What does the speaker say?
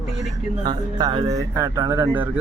താഴെ ആയിട്ടാണ് രണ്ടുപേർക്ക്.